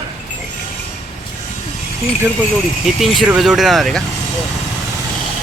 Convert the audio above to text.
300 रुपये जोडी. ही 300 रुपये जोडी राहणार आहे का?